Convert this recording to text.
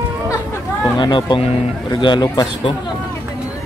Pang ano, pang regalo Pasko.